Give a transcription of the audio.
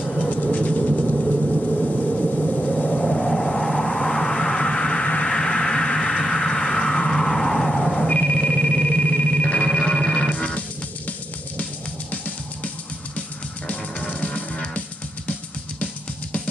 (no speech)